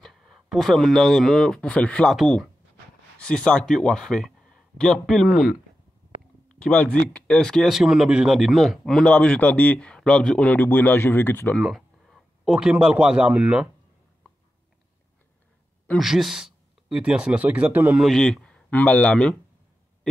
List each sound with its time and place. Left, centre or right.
0.0 s speech: centre
3.2 s speech: centre
6.6 s speech: centre
7.7 s speech: centre
8.9 s speech: centre
11.5 s a sound: centre
12.5 s speech: centre
16.0 s speech: centre
18.1 s speech: centre
18.7 s speech: centre